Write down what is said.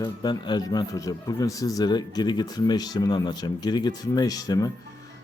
Ben Ercüment Hoca. Bugün sizlere geri getirme işlemini anlatacağım. Geri getirme işlemi.